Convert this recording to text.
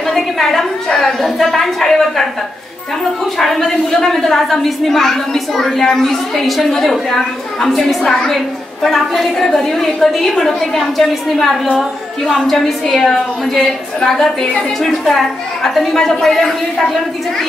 मध्ये की मॅडम घरचा ताण शाळेवर काढतात. त्यामुळे खूप शाळेमध्ये मुलं काय म्हणतात, आज मिसनी मारलं, मिस ओरडल्या, मिस टेन्शनमध्ये होत्या, आमच्या मिस रागवेल. पण आपल्या लेकरं घरी येऊन कधीही म्हणत नाही की आमच्या मिसनी मारलं किंवा आमच्या मिस हे म्हणजे रागात आहे, ते चिडतात. आता मी माझ्या पहिल्या मुलीला टाकलं, तिच्या.